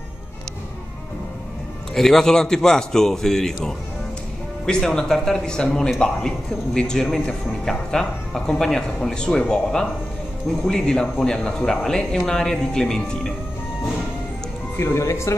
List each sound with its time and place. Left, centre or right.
2.0 s speech: centre
14.8 s speech: left